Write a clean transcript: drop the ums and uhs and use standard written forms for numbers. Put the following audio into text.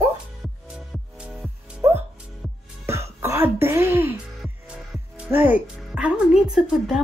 Oh, god dang. Like, I don't need to put that.